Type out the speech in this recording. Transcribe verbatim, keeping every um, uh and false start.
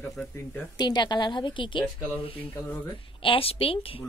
আপনার তিনটা তিনটা কালার হবে, কি কি? অ্যাশ কালার হবে, পিঙ্ক কালার হবে, অ্যাশ, পিঙ্ক।